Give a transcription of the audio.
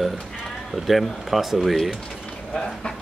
The dam passed away.